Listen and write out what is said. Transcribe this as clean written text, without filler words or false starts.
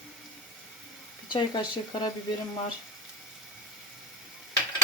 Bir çay kaşığı karabiberim var.